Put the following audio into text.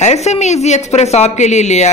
ऐसे में easy express आपके लिए ले आया।